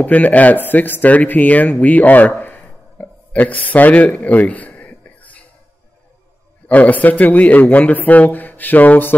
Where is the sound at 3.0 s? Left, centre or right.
Left.